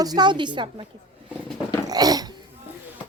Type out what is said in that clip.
ফলসটাও দিছে আপনাকে।